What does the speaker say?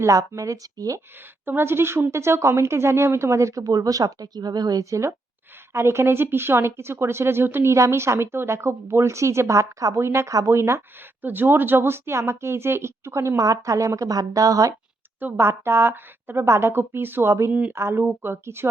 Love marriage বিয়ে। তোমরা যদি শুনতে চাও কমেন্টে জানিয়ে, আমি তোমাদেরকে বলবো সবটা কীভাবে হয়েছিল। আর এখানে যে পিসি অনেক কিছু করেছিল, যেহেতু নিরামিষ, আমি তো দেখো বলছি যে ভাত খাবোই না খাবোই না, তো জোর জবস্তি আমাকে এই যে একটুখানি মার থালে আমাকে ভাত দেওয়া হয়। তো বাটা, তারপর বাঁধাকপি, সোয়াবিন, আলু কিছু।